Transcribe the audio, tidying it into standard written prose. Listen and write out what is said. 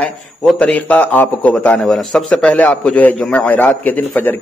है वो तरीका आपको बताने वाला। सबसे पहले आपको जो है जुम्मे रात के दिन फजर।